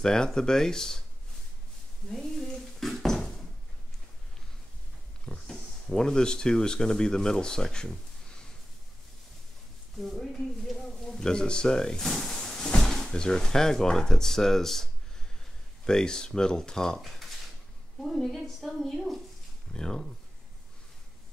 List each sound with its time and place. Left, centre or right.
0.0 s speech: centre
2.0 s a sound: centre
5.2 s speech: centre
9.9 s a woman's voice: centre
10.3 s a sound: centre
12.8 s a woman's voice: centre